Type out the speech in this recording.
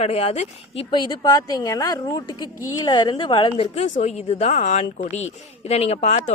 கிடையாது. இப்போ இது பார்த்தீங்கன்னா ரூட்டுக்கு கீழே இருந்து வளர்ந்துருக்கு. ஸோ இதுதான் ஆண்கொடி. இதை நீங்கள் பார்த்த.